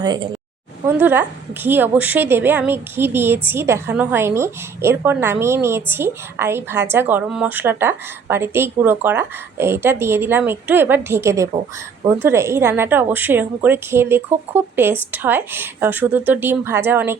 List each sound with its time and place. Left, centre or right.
0.0 s a woman's voice: centre